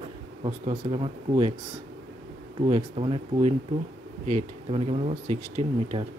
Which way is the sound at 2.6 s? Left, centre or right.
Right.